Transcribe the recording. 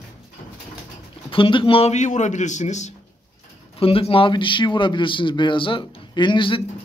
Fındık maviyi vurabilirsiniz. Fındık mavi dişiyi vurabilirsiniz beyaza. Elinizde.